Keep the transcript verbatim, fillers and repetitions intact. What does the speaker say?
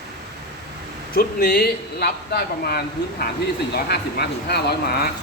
ชุดนี้รับได้ประมาณพื้นฐานที่ สี่ร้อยห้าสิบ ม้าถึง ห้าร้อย ม้า